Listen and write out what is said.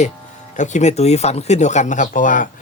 กับคลิปแม่ตุ้ยฝันขึ้นเดียวกันนะครับ เพราะว่า